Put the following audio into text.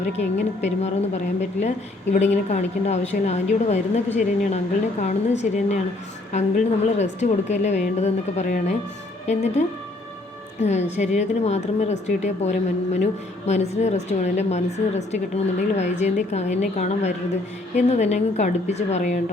അവരൊക്കെ എങ്ങനെ പെരുമാറുമെന്ന് പറയാൻ പറ്റില്ല. ഇവിടെ ഇങ്ങനെ കാണിക്കേണ്ട ആവശ്യമില്ല. ആൻറ്റി ഇവിടെ വരുന്നതൊക്കെ ശരി തന്നെയാണ്, അങ്കിളിനെ കാണുന്നത് ശരി തന്നെയാണ്. അങ്കിളിന് നമ്മൾ റെസ്റ്റ് കൊടുക്കുകയല്ലേ വേണ്ടതെന്നൊക്കെ പറയണേ. എന്നിട്ട് ശരീരത്തിന് മാത്രമേ റെസ്റ്റ് കിട്ടിയാൽ പോരെ മനു, മനസ്സിന് റെസ്റ്റ് വേണം. എന്റെ മനസ്സിന് റെസ്റ്റ് കിട്ടണമെന്നുണ്ടെങ്കിൽ വൈജയന്തി എന്നെ കാണാൻ വരരുത് എന്ന് തന്നെ അങ്ങ് കടുപ്പിച്ച് പറയണ്ട.